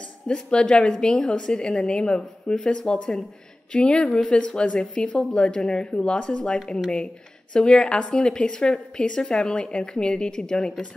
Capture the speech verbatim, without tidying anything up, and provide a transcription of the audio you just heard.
This blood drive is being hosted in the name of Rufus Walton Junior Rufus was a faithful blood donor who lost his life in May, so we are asking the Pacer, Pacer family and community to donate this time.